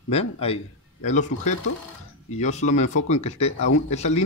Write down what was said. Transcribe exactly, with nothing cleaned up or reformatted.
¿Ven? Ahí. Ahí lo sujeto y yo solo me enfoco en que esté aún esa línea.